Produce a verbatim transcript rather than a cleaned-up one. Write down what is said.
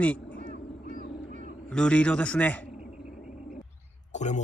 に瑠璃色ですね。これも。